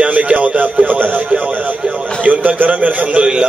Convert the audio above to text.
में क्या होता है आपको पता है। ये उनका करम है अल्हम्दुलिल्लाह।